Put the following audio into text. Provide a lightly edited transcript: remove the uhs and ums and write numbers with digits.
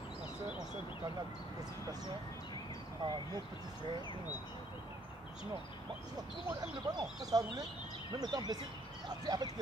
On sert de canal d'explication à nos petits frères. Sinon, tout le monde aime le ballon. Ça a roulé, même étant blessé, après tu